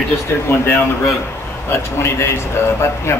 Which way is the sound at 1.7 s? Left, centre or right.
Left.